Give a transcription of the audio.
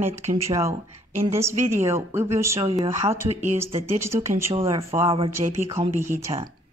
Control. In this video, we will show you how to use the digital controller for our JP Combi heater.